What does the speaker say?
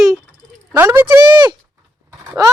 ননপিচি। ও।